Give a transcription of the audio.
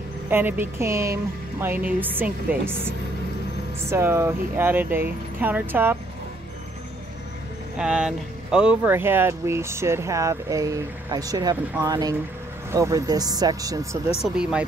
And it became my new sink base. So he added a countertop, and overhead we should have I should have an awning over this section. So this will be my